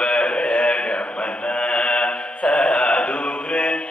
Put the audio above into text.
ಗಮನ ಸಾಧು.